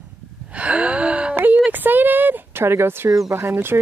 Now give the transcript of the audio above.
Are you excited? Try to go through behind the tree.